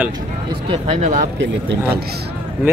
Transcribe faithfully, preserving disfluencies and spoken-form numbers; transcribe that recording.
इसके फाइनल आपके लिए पैंतालीस।